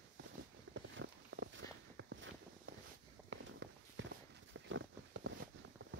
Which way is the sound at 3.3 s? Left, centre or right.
Right.